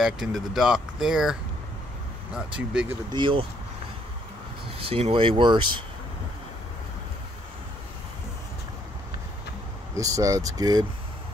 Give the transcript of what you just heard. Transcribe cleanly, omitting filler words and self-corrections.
Backed into the dock there. Not too big of a deal. Seen way worse. This side's good.